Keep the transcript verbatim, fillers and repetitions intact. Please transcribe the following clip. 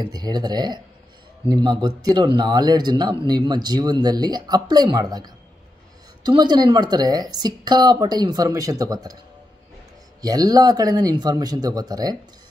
ಅಂತ ಹೇಳಿದ್ರೆ, ನಿಮ್ಮ ಗೊತ್ತಿರೋ ನಾಲೆಡ್ಜನ್ನ ನಿಮ್ಮ ಜೀವನದಲ್ಲಿ ಅಪ್ಲೈ ಮಾಡಿದಾಗ. ತುಂಬ ಜನ ಏನು ಮಾಡ್ತಾರೆ, ಸಿಕ್ಕಾಪಟ್ಟೆ ಇನ್ಫಾರ್ಮೇಷನ್ ತಗೋತಾರೆ, ಎಲ್ಲ ಕಡೆಯಿಂದ ಇನ್ಫಾರ್ಮೇಷನ್ ತಗೋತಾರೆ.